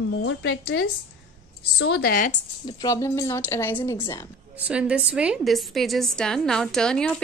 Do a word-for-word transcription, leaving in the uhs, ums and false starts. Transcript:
More practice so that the problem will not arise in exam. So in this way, this page is done. Now turn your